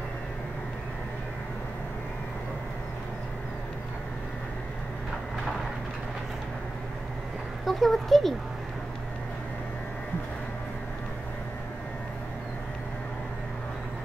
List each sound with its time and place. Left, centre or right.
7.6 s speech: centre